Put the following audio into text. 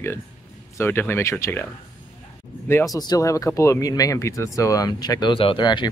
Good. So definitely make sure to check it out. They also still have a couple of Mutant Mayhem pizzas, so check those out. They're actually